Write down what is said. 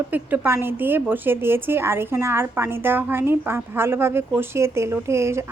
অল্প একটু পানি দিয়ে বসিয়ে দিয়েছি, আর এখানে আর পানি দেওয়া হয়নি। ভালোভাবে কষিয়ে তেল উঠে।